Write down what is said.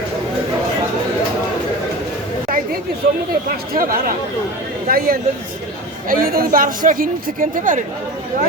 তাই দিয়ে সমুদ্রে 5 টাকা ভাড়া, তাই এই যদি 1200 কিনতে পারেন।